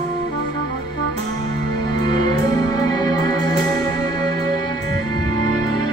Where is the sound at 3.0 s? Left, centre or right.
Centre.